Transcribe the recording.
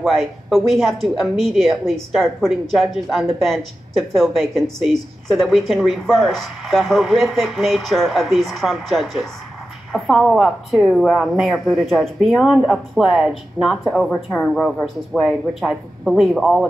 Way. But we have to immediately start putting judges on the bench to fill vacancies so that we can reverse the horrific nature of these Trump judges. A follow-up to Mayor Buttigieg, beyond a pledge not to overturn Roe versus Wade, which I believe all of